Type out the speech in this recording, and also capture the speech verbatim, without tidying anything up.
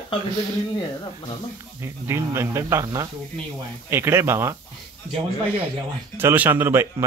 अभी तक रील नहीं आया ना अपना ना. दिन नंतर टाक ना. शूट नहीं हुआ है. इकडे भावा. जेवण पाहिजे का जेवण? चलो शांतनु भाई.